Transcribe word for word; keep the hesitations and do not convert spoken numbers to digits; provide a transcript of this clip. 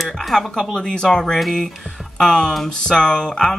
I have a couple of these already. Um, so I'm